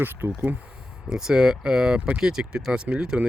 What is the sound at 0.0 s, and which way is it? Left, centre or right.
Speech, right.